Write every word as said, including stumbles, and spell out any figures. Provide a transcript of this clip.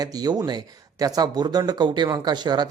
येऊ नये, त्याचा भुर्दंड कवठेमहांकाळ शहरात.